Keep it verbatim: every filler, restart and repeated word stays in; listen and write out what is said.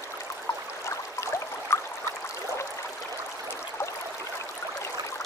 (no speech)